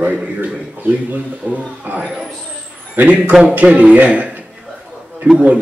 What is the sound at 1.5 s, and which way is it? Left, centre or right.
Speech, right.